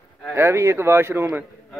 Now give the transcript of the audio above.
ایہہ وی اک wash room اے۔